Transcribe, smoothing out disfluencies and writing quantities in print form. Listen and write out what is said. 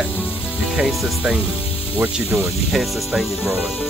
You can't sustain what you're doing. You can't sustain your growing.